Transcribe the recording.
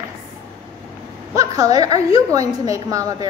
What color are you going to make Mama Bear?